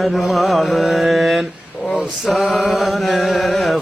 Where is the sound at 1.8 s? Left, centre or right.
Right.